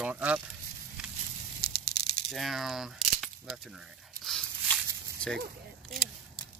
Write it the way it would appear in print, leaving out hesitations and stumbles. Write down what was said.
Going up, down, left and right. Take.